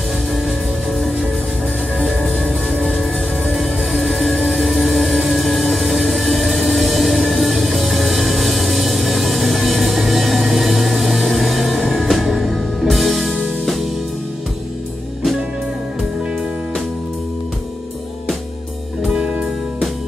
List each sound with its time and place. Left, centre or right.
0.3 s music: centre
2.0 s music: centre
2.7 s music: centre
5.2 s a sound: centre
19.0 s music: centre